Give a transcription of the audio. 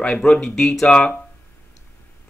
I brought the data.